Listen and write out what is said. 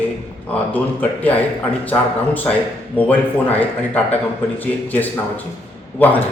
दोन कट्टे आहेत आणि 4 राऊंड्स आहेत, मोबाईल फोन आहेत आणि टाटा कंपनीची एक जेस नावाची वाहन आहे.